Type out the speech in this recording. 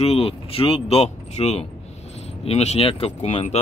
Чудо, чудо, чудо. Имаше някакъв коментар.